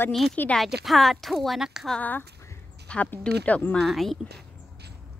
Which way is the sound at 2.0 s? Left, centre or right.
Left.